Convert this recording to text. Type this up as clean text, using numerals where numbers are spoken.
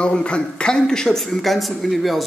Darum kann kein Geschöpf im ganzen Universum.